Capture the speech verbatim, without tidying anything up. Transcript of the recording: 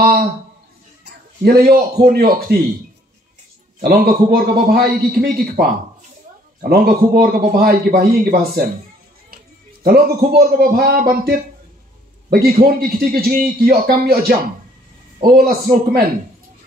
Ngile yo khon yo kti. Kalong ka khubor ka babhai ki kmi ki kpa. Kalong ka khubor ka babhai ki bahing ki bahasem. Kalong ka khubor ka babha bantit bagi khon ki khti ki jingi ki yo kam yo jam. O la snow kmen.